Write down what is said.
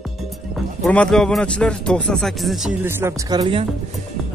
Hurmatli obunachilar, 98-yilda ishlab chiqarilgan.